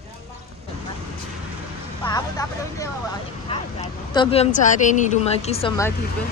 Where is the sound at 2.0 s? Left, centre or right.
Centre.